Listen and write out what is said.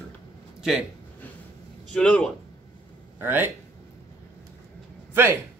Okay, let's do another one. All right. Faye.